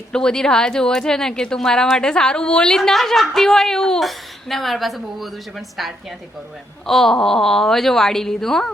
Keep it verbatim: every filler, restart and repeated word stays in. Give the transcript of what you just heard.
એટલું બધી રાહ જોવો છે ને કે તું મારા માટે સારું બોલી જ ના શકતી હોય એવું. ના, મારા પાસે બહુ બધું છે, પણ સ્ટાર્ટ ક્યાંથી કરું એમ. ઓહો, હવે જો વાળી લીધું. હા.